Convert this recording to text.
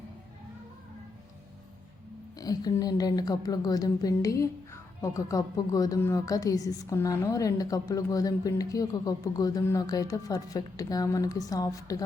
ఇక్కడ నేను 2 కప్పుల గోధుమ పిండి, 1 కప్పు గోధుమ నూక తీసేసుకున్నాను. 2 కప్పుల గోధుమ పిండికి 1 కప్పు గోధుమ నూక అయితే పర్ఫెక్ట్గా మనకి సాఫ్ట్గా.